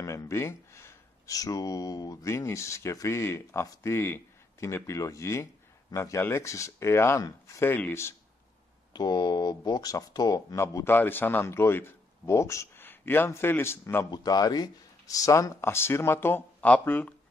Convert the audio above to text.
MMB. Σου δίνει η συσκευή αυτή την επιλογή να διαλέξεις εάν θέλεις το box αυτό να μπουτάρει σαν Android box ή αν θέλεις να μπουτάρει σαν ασύρματο Apple.